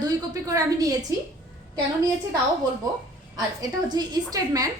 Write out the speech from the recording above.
2 copy করে আমি নিয়েছি, কেন নিয়েছি তাও বলবো। আর এটা হচ্ছে স্টেটমেন্ট।